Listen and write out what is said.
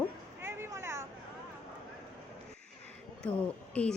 তো এই।